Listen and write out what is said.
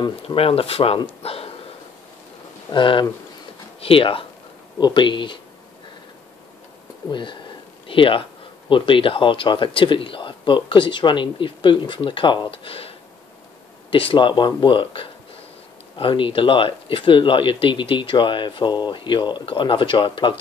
Around the front, here would be the hard drive activity light, but because it's running, it's booting from the card, this light won't work. Only the light, if like your DVD drive or your got another drive plugged